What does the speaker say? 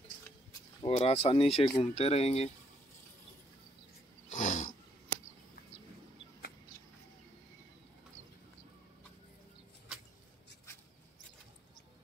और आसानी से घूमते रहेंगे।